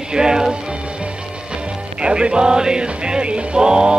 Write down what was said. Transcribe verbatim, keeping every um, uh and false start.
Everybody's heading for.